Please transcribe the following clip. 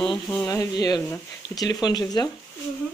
Наверное. Ты телефон же взял? Угу.